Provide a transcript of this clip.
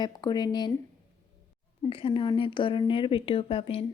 করে নিন। এখানে অনেক ধরনের ভিডিও পাবেন।